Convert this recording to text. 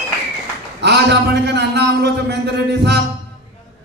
आज आपण कन अन्ना आमलो छ महेंद्र रेड्डी साहब।